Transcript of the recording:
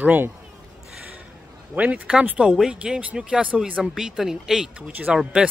Drawn. When it comes to away games, Newcastle is unbeaten in 8, which is our best.